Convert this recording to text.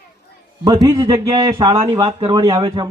બધી જ જગ્યાએ શાળાની વાત કરવાની આવે છે.